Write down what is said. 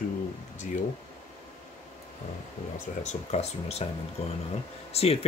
Deal. We also have some customer assignment going on. See, it.